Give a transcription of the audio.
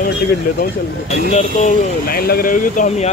मैं टिकट लेता हूँ, चल अंदर तो लाइन लग रही होगी तो हम यहाँ।